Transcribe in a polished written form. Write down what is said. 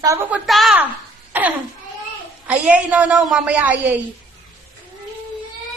Saan pupunta? Ayay, no, mamaya ayay.